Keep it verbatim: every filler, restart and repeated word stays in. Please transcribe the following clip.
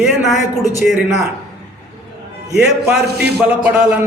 ఏ నాయకుడు చేరినా, ఏ పార్టీ బలపడాలన్నా.